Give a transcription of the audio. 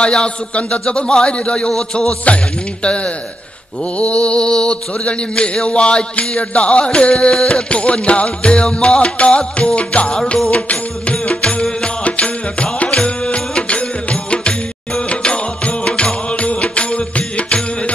आया सुकंद जब मार रयो छो सेंट। ओ छोरजनी मेवा की डाले को ना दे माता को दाड़ो।